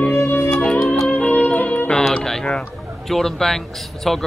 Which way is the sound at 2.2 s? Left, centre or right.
Centre.